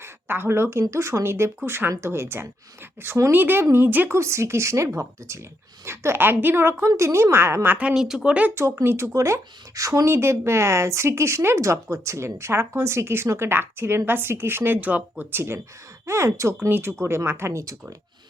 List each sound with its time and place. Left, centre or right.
0.0 s speech: right
3.3 s a woman's voice: right
4.2 s speech: right
7.8 s speech: centre
8.5 s speech: right
10.1 s a woman's voice: right